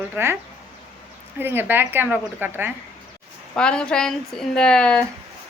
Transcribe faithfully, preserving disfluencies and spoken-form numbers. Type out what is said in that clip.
சொல்கிறேன். இருங்க, back camera போட்டு காட்டுறேன். பாருங்கள் ஃப்ரெண்ட்ஸ், இந்த.